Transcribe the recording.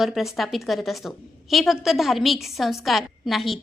प्रस्थापित करत असतो. हे फक्त धार्मिक संस्कार नाहीत.